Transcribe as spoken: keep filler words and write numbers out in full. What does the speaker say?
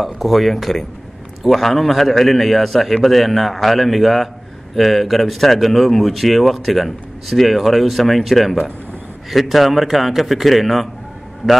Ku hoyan karin. Waxaan u mahad celinayaa saaxiibadeenna caalamiga ah ee garab istaagga noo muujiyey wakhtigan, sidii ay horay u samayn jireenba, xitaa marka aan ka fikirayno.